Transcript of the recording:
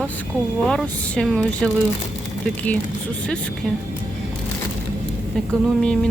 В Варусі ми взяли такі сосиски. Економія.